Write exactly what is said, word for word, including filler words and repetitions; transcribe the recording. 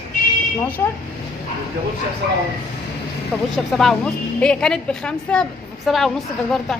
اتناشر. الكابوتشا بسبعة ونص. الكابوتشا بسبعة ونص، هي كانت بخمسة، بسبعة ونص، فبرضه.